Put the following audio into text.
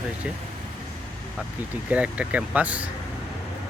হয়েছে, প্রাকৃতিক একটা ক্যাম্পাস।